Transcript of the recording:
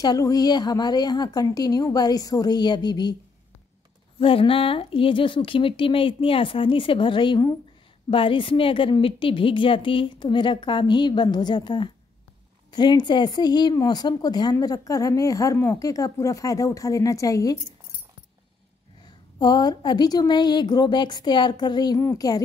चालू हुई है, हमारे यहाँ कंटिन्यू बारिश हो रही है अभी भी, वरना ये जो सूखी मिट्टी मैं इतनी आसानी से भर रही हूँ, बारिश में अगर मिट्टी भीग जाती तो मेरा काम ही बंद हो जाता। फ्रेंड्स, ऐसे ही मौसम को ध्यान में रखकर हमें हर मौके का पूरा फ़ायदा उठा लेना चाहिए। और अभी जो मैं ये ग्रो बैग्स तैयार कर रही हूँ, क्यारी।